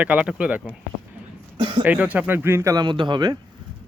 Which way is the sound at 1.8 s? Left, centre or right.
Centre.